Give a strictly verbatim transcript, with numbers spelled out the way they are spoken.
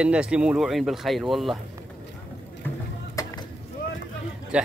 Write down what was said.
الناس اللي مولوعين بالخيل والله.